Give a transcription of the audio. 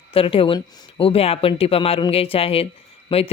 तर ठेवून उभ्या आपण टिपा मारून घ्यायच्या आहेत.